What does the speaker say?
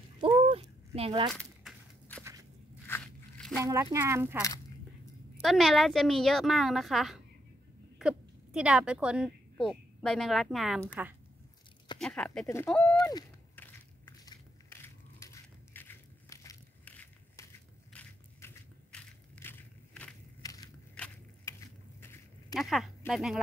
อู้ยแมงลัก แมงลักงามค่ะ ต้นแมงลักจะมีเยอะมากนะคะ คือธิดาเป็นคนปลูกใบแมงลักงามค่ะ เนี่ยค่ะ ไปถึงโน้น นะคะใบแมงลัก